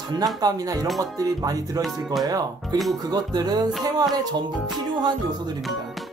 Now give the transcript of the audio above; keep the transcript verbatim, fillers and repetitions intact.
장난감이나 이런 것들이 많이 들어있을 거예요. 그리고 그것들은 생활에 전부 필요한 요소들입니다.